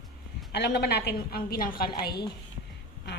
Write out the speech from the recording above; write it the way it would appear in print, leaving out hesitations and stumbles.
Alam naman natin ang binangkal ay